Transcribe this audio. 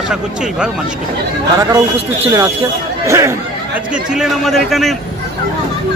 আশা করছি এইভাবে মানুষকে। কারা কারা উপস্থিত ছিলেন আজকে? আজকে ছিলেন আমাদের এখানে।